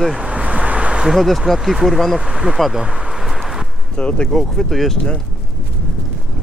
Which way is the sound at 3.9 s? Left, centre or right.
Left.